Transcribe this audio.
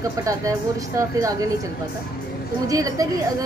कपट आता है, वो रिश्ता फिर आगे नहीं चल पाता। तो मुझे ये लगता है कि अगर।